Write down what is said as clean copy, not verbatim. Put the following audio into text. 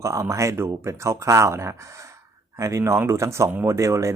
ก็เอามาให้ดูเป็นคร่าวๆนะฮะ ให้พี่น้องดูทั้งสองโมเดลเลย